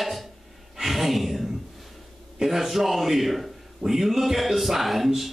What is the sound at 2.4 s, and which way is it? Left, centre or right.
A man's voice, centre.